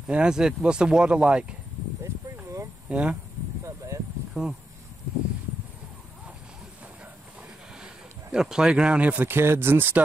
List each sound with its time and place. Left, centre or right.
0.0 s speech: centre
2.9 s speech: right
3.6 s a sound: right
4.3 s speech: centre
7.8 s a sound: centre
9.0 s a man's voice: right
9.3 s speech: right